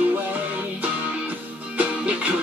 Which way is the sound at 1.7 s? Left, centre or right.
Right.